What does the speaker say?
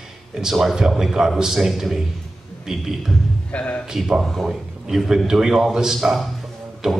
And so I felt like God was saying to me, beep, beep, keep on going. You've been doing all this stuff. Don't